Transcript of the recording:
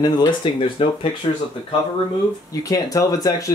And in the listing, there's no pictures of the cover removed. You can't tell if it's actually